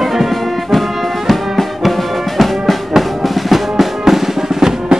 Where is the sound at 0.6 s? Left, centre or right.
Centre.